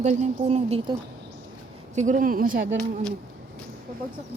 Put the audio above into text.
Tagal na yung puno dito. Siguro masyado ng ano. Pabagsak.